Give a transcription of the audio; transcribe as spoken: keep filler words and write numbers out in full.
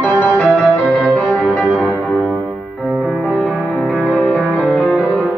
(no speech)